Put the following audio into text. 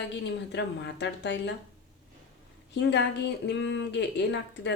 ನಿಮ್ಮ ಹತ್ರ ಮಾತಾಡ್ತಾ ಇಲ್ಲ. ಹೀಗಾಗಿ ನಿಮಗೆ ಏನಾಗ್ತಿದೆ?